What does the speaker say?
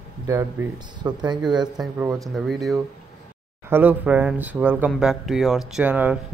Deadbeats. So thank you guys, thanks for watching the video. Hello friends, welcome back to your channel.